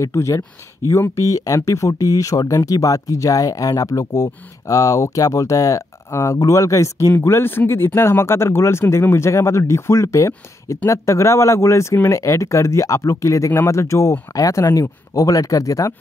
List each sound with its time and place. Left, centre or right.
0.0 s speech: left